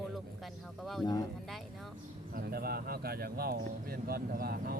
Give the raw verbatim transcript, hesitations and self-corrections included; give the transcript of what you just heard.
ลมกันเฮาก็เว้ายังบ่ทันได้เนาะ ครับแต่ว่าเฮาก็อยากเว้าเพียงก่อนแต่ว่าเฮา